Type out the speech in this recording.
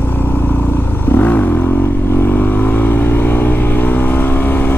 (no speech)